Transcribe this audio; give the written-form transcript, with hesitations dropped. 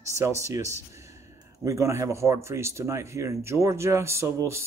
Celsius. We're going to have a hard freeze tonight here in Georgia, so we'll